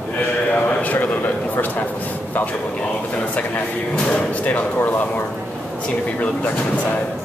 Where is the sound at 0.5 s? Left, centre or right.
Left.